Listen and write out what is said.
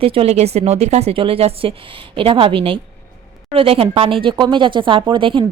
চলে গেছে, নদীর কাছে চলে যাচ্ছে, এটা ভাবি নাই। তারপরে দেখেন পানি যে কমে যাচ্ছে, তারপরে দেখেন।